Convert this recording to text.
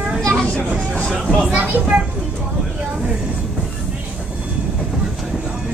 Let me burp people.